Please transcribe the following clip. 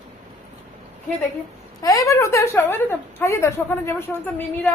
খেয়ে দেখি। এইবার ওদের সবাই খাইয়ে দাও, ওখানে যাবার সময় তো মিমিরা।